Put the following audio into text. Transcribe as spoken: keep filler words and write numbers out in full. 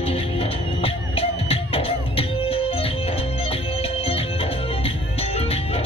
(no speech)